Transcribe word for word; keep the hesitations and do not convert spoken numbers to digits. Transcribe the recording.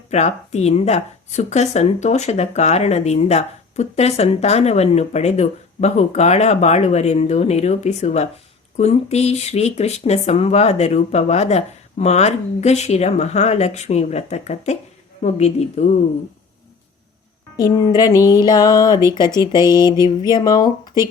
ಪ್ರಾಪ್ತಿಯಿಂದ ಸುಖ ಸಂತೋಷದ ಕಾರಣದಿಂದ ಪುತ್ರ ಸಂತಾನವನ್ನು ಪಡೆದು ಬಹುಕಾಲ ಬಾಳುವರೆಂದು ನಿರೂಪಿಸುವ ಕುಂತಿ ಶ್ರೀಕೃಷ್ಣ ಸಂವಾದ ರೂಪವಾದ ಮಾರ್ಗಶಿರ ಮಹಾಲಕ್ಷ್ಮಿ ವ್ರತಕತೆ ಮುಗಿದಿತು. ಇಂದ್ರನೀಲಾದಿಖಚಿತೈ ದಿವ್ಯಮೌಕ್ತಿಕ.